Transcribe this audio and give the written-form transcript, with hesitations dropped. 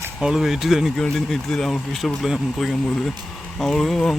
അവൾ വെയിറ്റ് ചെയ്ത് എനിക്ക് വേണ്ടി വെയിറ്റ് ചെയ്തില്ല. അവൾക്ക് ഇഷ്ടപ്പെട്ടില്ല ഞാൻ മൂത്രമൊഴിക്കാൻ പോയത്. അവൾ.